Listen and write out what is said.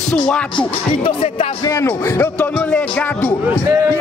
Suado, então cê tá vendo, eu tô no legado.